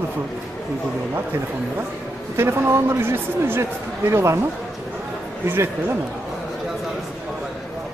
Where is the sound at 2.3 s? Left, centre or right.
Right.